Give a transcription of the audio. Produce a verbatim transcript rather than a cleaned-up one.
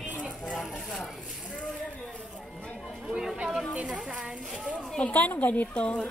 Magkano ganito?